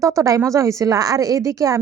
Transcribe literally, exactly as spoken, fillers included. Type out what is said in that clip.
ততটাই মজা হয়েছিল। আর এদিকে আমি।